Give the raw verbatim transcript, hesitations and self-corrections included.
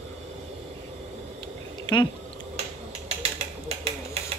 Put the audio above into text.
อืม